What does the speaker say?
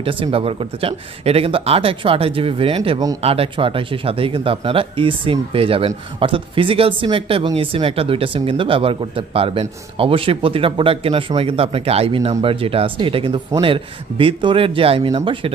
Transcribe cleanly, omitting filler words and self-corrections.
সিম ব্যবহার করতে চান, এটা কিন্তু 8/128 জিবি ভেরিয়েন্ট এবং 8/128-এর সাথেই কিন্তু আপনারা ই সিম পেয়ে যাবেন, অর্থাৎ ফিজিক্যাল সিম একটা এবং ই সিম একটা, দুইটা সিম কিন্তু ব্যবহার করতে পারবেন। অবশ্যই প্রতিটা প্রোডাক্ট কেনার সময় কিন্তু আপনাকে আইএমইআই নাম্বার যেটা আছে, এটা কিন্তু ফোনের ভিতরের যে আইএমইআই নাম্বার সেটা।